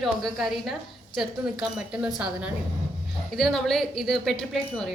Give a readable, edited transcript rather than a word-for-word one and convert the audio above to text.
രോഗകാരിനെ ചെറുത്ത് നിൽക്കാൻ പറ്റുന്ന ഒരു സാധനമാണ് ഇത്. ഇതിനെ നമ്മൾ ഇത് പെട്രി പ്ലേറ്റ് എന്ന് പറയും.